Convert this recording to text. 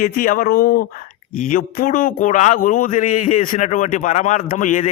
యతి ఎవరు? ఎప్పుడూ కూడా గురువు తెలియజేసినటువంటి పరమార్థము ఏదైతే